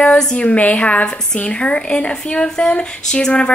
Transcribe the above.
You may have seen her in a few of them. She is one of our